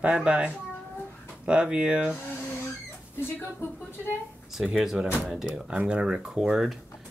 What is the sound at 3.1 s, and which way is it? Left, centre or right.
Rodents, left.